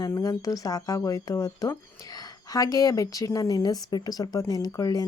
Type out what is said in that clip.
ನನಗಂತೂ ಸಾಕಾಗೋಯ್ತು ಅವತ್ತು. ಹಾಗೆಯೇ ಬೆಡ್ಶೀಟ್ನ ನೆನೆಸ್ಬಿಟ್ಟು ಸ್ವಲ್ಪ ಹೊತ್ತು ನೆನ್ಕೊಳ್ಳಿ.